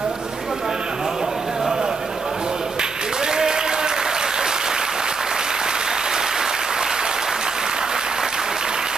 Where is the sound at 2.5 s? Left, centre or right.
Right.